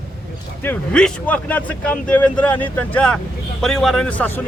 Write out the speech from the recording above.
ते विष वाकण्याचं काम देवेंद्र आणि त्यांच्या परिवाराने, सासूने.